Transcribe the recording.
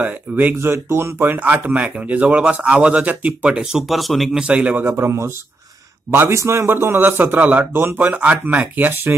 आहे. वेग जो आहे 2.8 मॅक, म्हणजे जवळपास आवाजाच्या तिप्पट आहे. सुपरसोनिक मिसाईल आहे बघा ब्रह्मोस. 22 नोव्हेंबर 2017ला 2.8 मॅक या श्रेणी.